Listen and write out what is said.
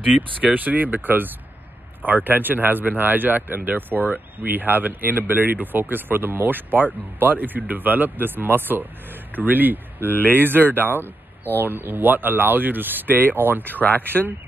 Deep scarcity because our attention has been hijacked and therefore we have an inability to focus for the most part. But if you develop this muscle to really laser down on what allows you to stay on traction,